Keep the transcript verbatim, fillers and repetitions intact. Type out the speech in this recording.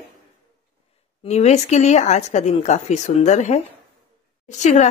निवेश के लिए आज का दिन काफी सुंदर है। वृश्चिक।